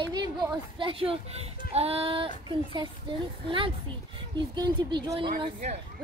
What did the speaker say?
We've got a special contestant, Nancy, who's going to be joining us.